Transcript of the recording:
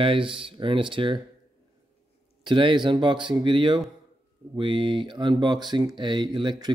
Guys, Ernest here. Today's unboxing video, we unboxing a electric